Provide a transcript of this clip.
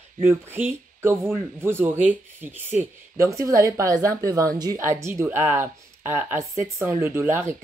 Le prix que vous aurez fixé. Donc, si vous avez par exemple vendu à 10 dollars, à 700 le dollar et